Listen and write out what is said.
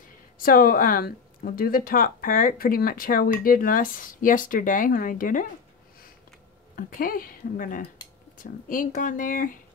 So we'll do the top part pretty much how we did yesterday when I did it. Okay, I'm gonna put some ink on there.